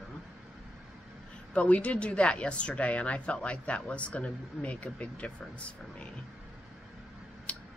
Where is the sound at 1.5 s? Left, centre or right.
Left.